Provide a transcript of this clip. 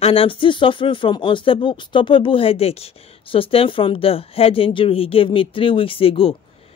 And I'm still suffering from unstoppable headache sustained from the head injury he gave me 3 weeks ago.